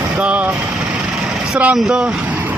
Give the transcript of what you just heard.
دا Sirhind.